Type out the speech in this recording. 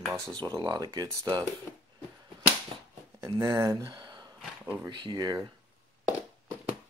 Muscles with a lot of good stuff. And then over here,